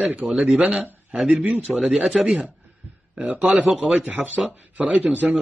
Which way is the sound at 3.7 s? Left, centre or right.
Centre.